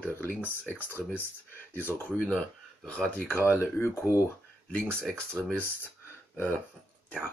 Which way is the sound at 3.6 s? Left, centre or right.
Left.